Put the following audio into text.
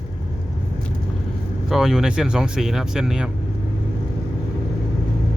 ก็อยู่ในเส้นสองสีนะครับ เส้นนี้ครับ